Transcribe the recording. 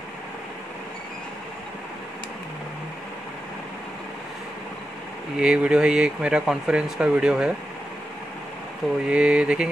ये वीडियो है, ये एक मेरा कॉन्फ्रेंस का वीडियो है। तो ये देखेंगे।